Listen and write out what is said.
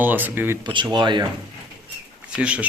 Собі відпочиває. Ці ще.